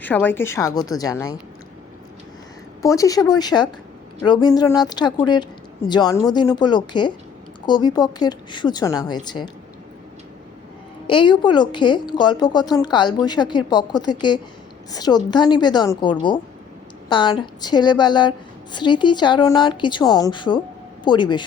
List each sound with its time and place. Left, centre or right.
0.0 s a woman's voice: centre
2.8 s a woman's voice: centre
11.0 s a woman's voice: left